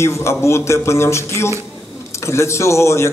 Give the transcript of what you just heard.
Або утепленням шкіл. Для цього, як